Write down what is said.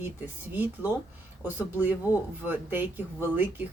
Світло, особливо в деяких великих.